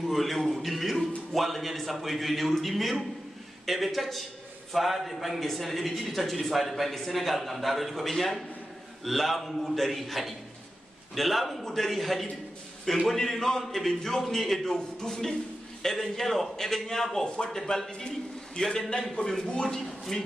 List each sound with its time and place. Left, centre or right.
0.0 s music: centre
1.3 s a man's voice: centre
17.9 s a man's voice: left
19.8 s a man's voice: centre